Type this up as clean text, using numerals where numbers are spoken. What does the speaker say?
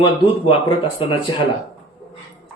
दूध वापरत असताना चहाला.